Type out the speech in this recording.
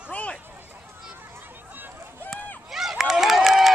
Throw it!